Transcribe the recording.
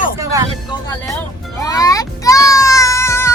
Let's go กันแล้ว Let's go.